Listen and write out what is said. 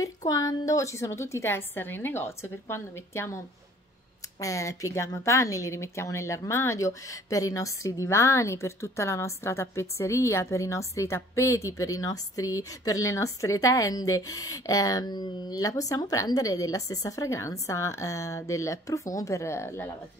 Per quando ci sono tutti i tester in negozio, per quando pieghiamo i panni, li rimettiamo nell'armadio, per i nostri divani, per tutta la nostra tappezzeria, per i nostri tappeti, per le nostre tende, la possiamo prendere della stessa fragranza del profumo per la lavatrice.